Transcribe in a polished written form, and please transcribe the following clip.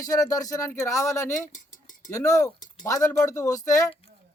ఈశ్వర దర్శనానికి రావాలని ఎన్నో బాధలు పడుతూ వస్తే.